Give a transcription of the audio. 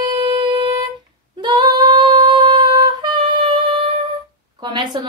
Dó, Ré. Começa no